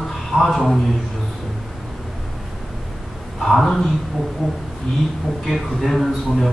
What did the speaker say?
다 정리해 주셨어요. 나는 이익 뽑고 이익 뽑게 그대는 손해.